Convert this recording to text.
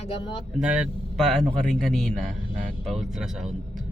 Gamot. Nagpaano ka rin kanina, nagpa-ultrasound.